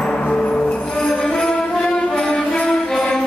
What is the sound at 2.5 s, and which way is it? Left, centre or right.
Jingle bell, left.